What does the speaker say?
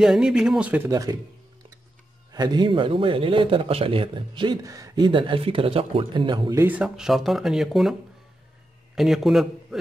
يعني به MOSFET داخلي. هذه معلومة يعني لا يتناقش عليها اثنان. جيد. إذا الفكرة تقول أنه ليس شرطا أن يكون.